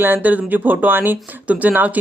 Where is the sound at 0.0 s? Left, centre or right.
Right.